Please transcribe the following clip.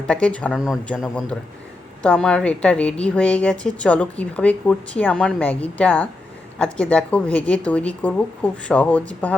জলটাকে ঝরানোর জন্য বন্ধুরা। তো আমার এটা রেডি হয়ে গেছে। চলো কিভাবে করছি আমার ম্যাগিটা আজকে দেখো, ভেজে তৈরি করব খুব সহজভাবে।